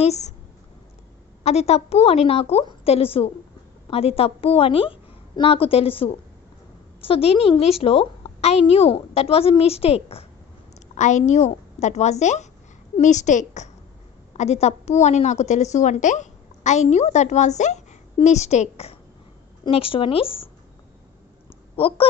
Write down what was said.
అది తప్పు అని నాకు తెలుసు. అది తప్పు అని నాకు తెలుసు. సో దీన్ని ఇంగ్లీష్లో I knew that was a mistake. I knew that was a mistake. అది తప్పు అని నాకు తెలుసు అంటే I knew that was a mistake. Next one is ఒక్క.